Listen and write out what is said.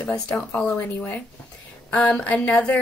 Of us don't follow anyway. Another